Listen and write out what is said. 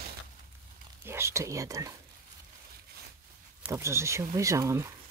Jeszcze jeden. Dobrze, że się obejrzałam.